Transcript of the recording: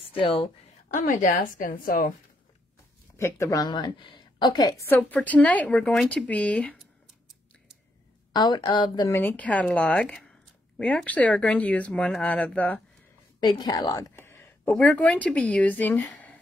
Still on my desk, and so picked the wrong one. Okay, so for tonight, we're going to be out of the mini catalog. We actually are going to use one out of the big catalog, but we're going to be using